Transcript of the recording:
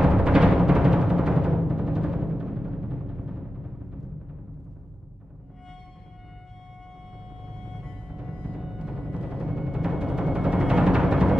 (no speech)